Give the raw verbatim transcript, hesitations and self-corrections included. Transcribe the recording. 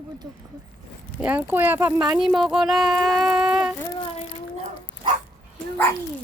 양코야, 밥 많이 먹어라. 일로 와요. 형이.